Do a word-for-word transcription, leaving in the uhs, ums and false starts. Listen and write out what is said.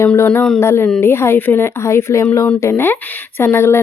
ఫ్లేమ్లోనే ఉండాలండి. High flame high ఫ్లేమ్లో ఉంటేనే శనగలు.